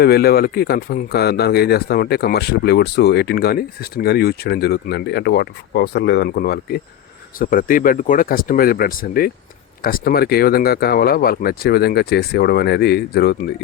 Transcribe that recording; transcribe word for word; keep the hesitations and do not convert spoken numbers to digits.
వెళ్ళే వాళ్ళకి కన్ఫర్మ్ దానికి ఏం చేస్తామంటే commercial plywoods eighteen కానీ సిక్స్టీన్ కానీ యూజ్ చేయడం జరుగుతుందండి. అంటే వాటర్ ప్రూఫ్ అవసరం లేదు అనుకున్న వాళ్ళకి. సో ప్రతి బెడ్ కూడా కస్టమైజ్డ్ బెడ్స్ అండి. కస్టమర్కి ఏ విధంగా కావాలో వాళ్ళకి నచ్చే విధంగా చేసి ఇవ్వడం అనేది జరుగుతుంది.